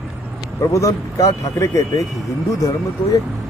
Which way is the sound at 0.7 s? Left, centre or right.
Left.